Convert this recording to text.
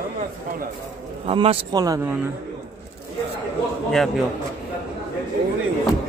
Hammasi qoladi. Hammasi qoladi mana. Gap yo'q.